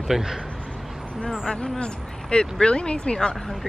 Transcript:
Thing. No, I don't know. It really makes me not hungry.